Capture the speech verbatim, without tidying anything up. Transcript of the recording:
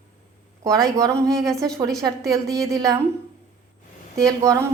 কড়াই গরম হয়ে গেছে, সরিষার তেল দিয়ে দিলাম। তেল গরম।